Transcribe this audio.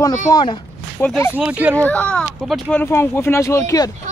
On the phone with this little kid. We're about to play on the phone with a nice little kid.